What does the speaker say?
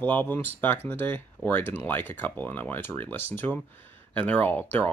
Albums back in the day, or I didn't like a couple and I wanted to re-listen to them. And they're all